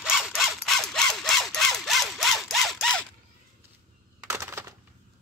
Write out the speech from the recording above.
(no speech)